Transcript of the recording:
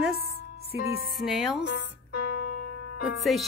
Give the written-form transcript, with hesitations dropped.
This, see these snails? Let's say